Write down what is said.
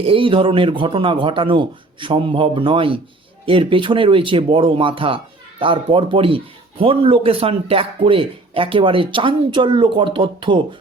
এই ধরনের ঘটনা ঘটানো সম্ভব নয়, এর পেছনে রয়েছে বড় মাথা। তার পরপরই phone location tag করে একেবারে চাঞ্চল্যকর তথ্য।